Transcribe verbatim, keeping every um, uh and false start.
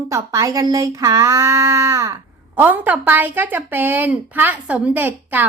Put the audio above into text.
ต่อไปกันเลยค่ะ องค์ต่อไปก็จะเป็นพระสมเด็จเก่า